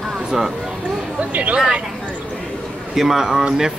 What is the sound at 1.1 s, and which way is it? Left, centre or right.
Speech, right.